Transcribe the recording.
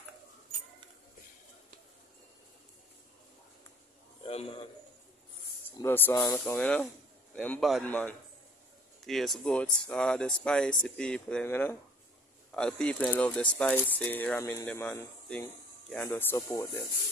Yeah, man. Just want to come, you know. Them bad, man. Taste good. All the spicy people, you know. All the people that love the spicy ramen, them and thing, can just support them.